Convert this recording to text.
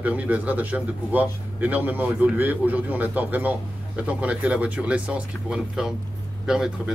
Permis, Bezrat Hashem, de pouvoir énormément évoluer. Aujourd'hui, on attend vraiment, maintenant qu'on a créé la voiture, l'essence qui pourra nous permettre,